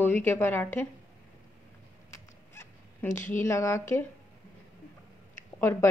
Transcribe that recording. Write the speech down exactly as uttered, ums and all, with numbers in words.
गोभी के पराठे घी लगा के और।